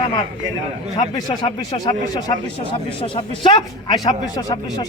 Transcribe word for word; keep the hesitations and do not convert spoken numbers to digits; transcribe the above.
আমার ছাব্বিশশো ছাব্বিশশো ছাব্বিশশো ছাব্বিশশো ছাব্বিশশো ছাব্বিশশো আই ছাব্বিশশো ছাব্বিশশো।